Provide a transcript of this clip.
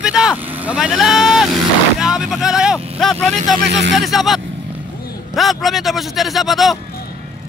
Pita! Kamay na lang! Grabe pagkalayo! Ralph Ramito versus Terry Sapat! Ralph Ramito versus Terry Sapat, oh!